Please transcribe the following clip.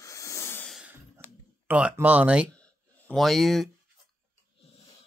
Right, Marnie, why you...